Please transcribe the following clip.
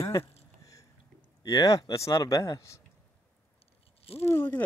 Yeah, that's not a bass. Ooh, look at that.